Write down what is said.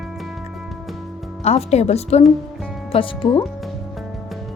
Half table spoon పసుపు.